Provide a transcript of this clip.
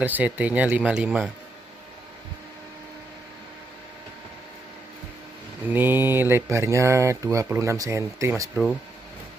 CT nya 55. Ini lebarnya 26 cm Mas Bro.